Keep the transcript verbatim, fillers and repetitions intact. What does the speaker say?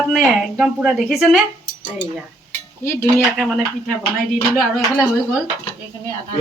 নে একদম পূৰা দেখিছেনে? এইয়া কি ধুনীয়াকৈ মানে পিঠা বনাই দি দিলোঁ আৰু এইফালে হৈ গ'ল এইখিনি আধা।